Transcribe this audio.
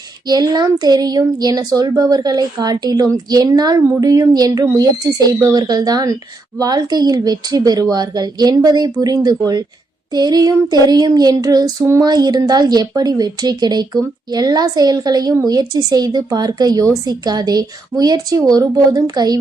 எல்லாம் தெரியும் என சொல்பவர்களை காட்டிலும் என்னால் முடியும் என்று முயற்சி செய்பவர்கள்தான் வாழ்க்கையில் வெற்றி பெறுவார்கள் என்பதை புரிந்து கொள். தெரியும் தெரியும் என்று சும்மா இருந்தால் எப்படி வெற்றி கிடைக்கும்? எல்லா செயல்களையும் முயற்சி செய்து பார்க்க யோசிக்காதே. முயற்சி ஒருபோதும்.